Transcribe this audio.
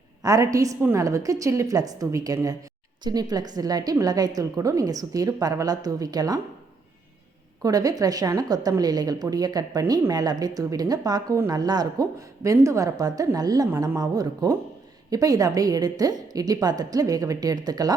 அரை டீஸ்பூன் அளவுக்கு chilli flux தூவிக்கங்க. Chilli flux இல்லாட்டி மிளகாய்த்தூள் கூட நீங்கள் சுற்றிலும் பரவலாக தூவிக்கலாம். கூடவே ஃப்ரெஷ்ஷான கொத்தமல்லி இலைகள் பொடியை கட் பண்ணி மேலே அப்படியே தூவிடுங்க. பார்க்கவும் நல்லாயிருக்கும். வெந்து வர பார்த்து நல்ல மணமாகவும் இருக்கும். இப்போ இதை அப்படியே எடுத்து இட்லி பாத்திரத்தில் வேக விட்டு எடுத்துக்கலாம்.